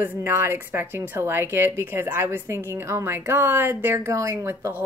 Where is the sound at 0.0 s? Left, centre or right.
Right.